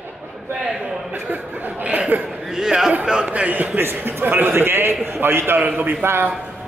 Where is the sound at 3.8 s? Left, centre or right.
Right.